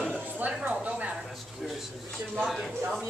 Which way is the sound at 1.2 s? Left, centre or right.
Centre.